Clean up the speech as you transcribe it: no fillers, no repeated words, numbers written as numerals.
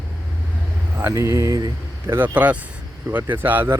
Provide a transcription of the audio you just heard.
आणि त्याचा त्रास किंवा त्याचा आजार.